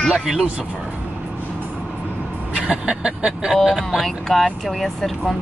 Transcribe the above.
Lucky Lucifer. Oh my God, ¿qué voy a hacer con